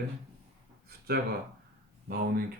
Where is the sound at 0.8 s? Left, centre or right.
Right.